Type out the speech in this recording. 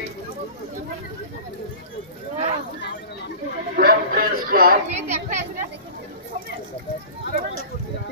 Friends club.